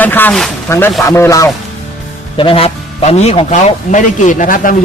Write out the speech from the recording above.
ด้านข้างทางด้านขวามือเรา ใช่ไหมครับ ตอนนี้ของเขาไม่ได้กรีดนะครับท่านผู้